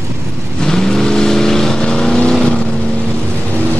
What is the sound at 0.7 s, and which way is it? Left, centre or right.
Vehicle, centre.